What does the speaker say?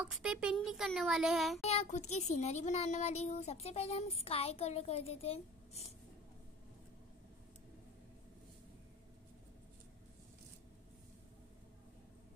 पे पेंटिंग करने वाले हैं। यहाँ खुद की सीनरी बनाने वाली हूँ। सबसे पहले हम स्काई कलर कर देते हैं।